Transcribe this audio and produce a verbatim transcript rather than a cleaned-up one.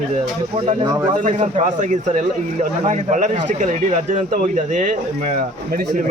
Pass ಆಗಿದೆ sir ಎಲ್ಲ. ಇಲ್ಲಿ ನಮ್ಮ ಬಳ್ಳಾರಿ ಡಿಸ್ಟಿಕ್ ಎಲ್ಲ, ಇಡೀ ರಾಜ್ಯದಂತ ಹೋಗಿದೆ ಅದೇ. ಮೆಡಿಸಿನ್.